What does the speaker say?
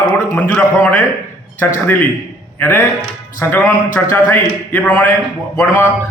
Road મંજૂર રાખવા માટે ચર્ચા થયેલી. એને સંકલનમાં ચર્ચા થઈ એ પ્રમાણે બોર્ડમાં.